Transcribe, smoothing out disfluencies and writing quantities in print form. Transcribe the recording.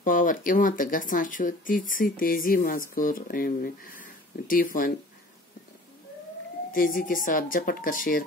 پاور یِوان تہٕ گژھان چھُ، تِژھٕے تیزی منٛز کوٚر أمۍ ٹیٖپوَن تیزی کے ساتھ جھپٹ کر شیر۔